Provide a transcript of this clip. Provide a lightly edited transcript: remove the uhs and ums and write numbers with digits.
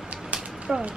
Bro.